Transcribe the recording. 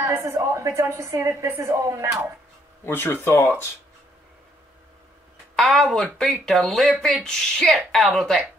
This is all, but don't you see that this is all mouth? What's your thoughts? I would beat the living shit out of that.